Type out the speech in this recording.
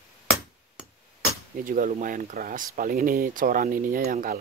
Ini juga lumayan keras, paling ini coran ininya yang kalah.